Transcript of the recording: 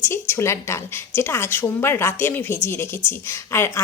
ছোলার ডাল, যেটা সোমবার রাতে আমি ভিজিয়ে রেখেছি। আর।